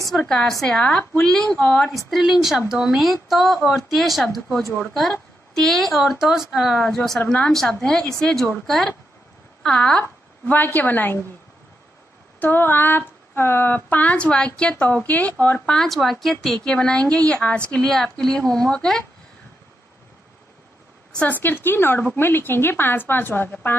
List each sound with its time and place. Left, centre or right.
0.1 s speech: centre
9.6 s a sound: centre
10.5 s speech: left
12.4 s speech: left
15.7 s speech: centre
21.1 s speech: centre